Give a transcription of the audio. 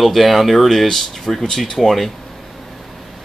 Down, there it is, frequency 20.